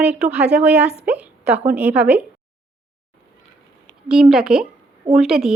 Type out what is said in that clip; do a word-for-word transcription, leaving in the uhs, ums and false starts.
একটু ভাজা হয়ে আসবে তখন এভাবে ডিমটাকে উল্টে দিয়ে।